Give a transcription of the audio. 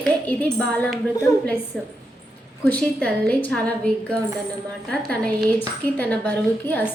ఇది బాలామృతం ప్లస్. ఖుషి తల్లి చాలా వీక్గా ఉందన్నమాట. తన ఏజ్కి తన బరువుకి.